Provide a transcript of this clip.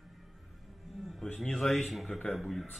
То есть независимо, какая будет.